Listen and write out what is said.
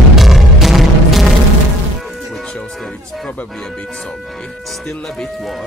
Which shows that it's probably a bit soggy. It's still a bit warm.